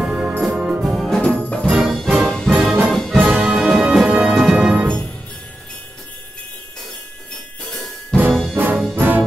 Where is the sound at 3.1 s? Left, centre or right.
Right.